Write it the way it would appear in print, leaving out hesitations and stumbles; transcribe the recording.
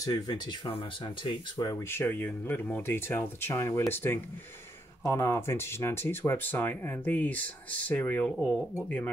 To Vintage Farmhouse Antiques, where we show you in a little more detail the china we're listing on our Vintage and Antiques website. And these serial, or what the